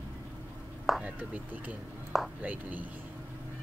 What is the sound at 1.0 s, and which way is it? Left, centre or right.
Speech, right.